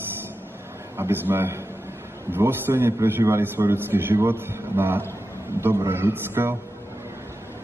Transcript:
Aby sme dôstojne prežívali svoj ľudský život na dobro ľudské.